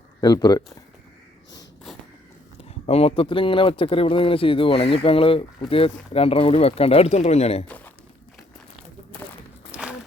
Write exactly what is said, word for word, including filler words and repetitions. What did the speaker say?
Helper. അപ്പോൾ മൊത്തത്തിൽ ഇങ്ങനെ പച്ചക്കറി ഇവിടെ നിന്ന് ഇങ്ങനെ ചെയ്തു പോകണം. ഇനിയിപ്പോൾ ഞങ്ങൾ പുതിയ രണ്ടെണ്ണം കൂടി വെക്കണ്ട. എടുത്തോണ്ടോ ഞാനേ.